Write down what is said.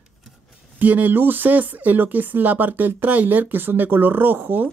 Tiene luces en lo que es la parte del tráiler, que son de color rojo.